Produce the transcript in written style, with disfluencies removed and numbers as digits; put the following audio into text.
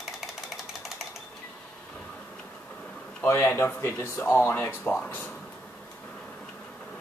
Oh yeah, and don't forget, this is all on Xbox.